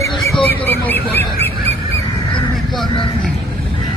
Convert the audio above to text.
ஸ்தோத்திரம் அப்பா. கிருபைக்காக நன்றி.